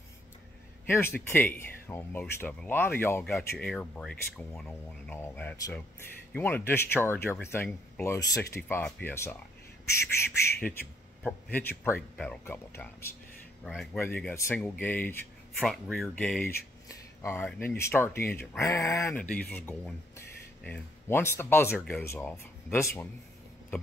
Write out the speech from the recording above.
Here's the key on most of it. A lot of y'all got your air brakes going on and all that. So you want to discharge everything below 65 PSI. Psh, psh, psh, hit your brake pedal a couple times, right? Whether you got single gauge, front and rear gauge. All right, and then you start the engine, and the diesel's going. And once the buzzer goes off, this one, the